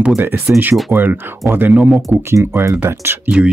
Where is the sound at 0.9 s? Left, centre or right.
Right.